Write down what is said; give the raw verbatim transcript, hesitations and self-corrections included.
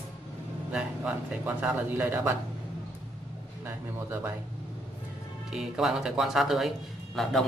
Đây, các bạn có thể quan sát là relay đã bật. Đây, mười một giờ bảy. Thì các bạn có thể quan sát thấy là đồng.